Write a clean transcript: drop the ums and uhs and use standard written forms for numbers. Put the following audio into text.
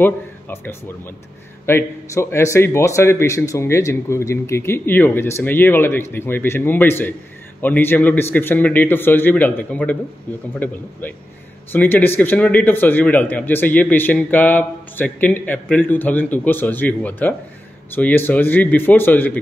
After 4 month, right. So ऐसे ही बहुत सारे पेशेंट्स होंगे जिनके की ये हो गए। जैसे मैं ये वाला देखूँ, ये पेशेंट मुंबई से, और नीचे हम लोग डिस्क्रिप्शन में date of surgery भी डालते हैं। Comfortable, you comfortable, right. So नीचे डिस्क्रिप्शन में date of surgery भी डालते हैं। अब जैसे ये पेशेंट का 2 अप्रैल 2002 को सर्जरी हुआ था। सो ये surgery before surgery.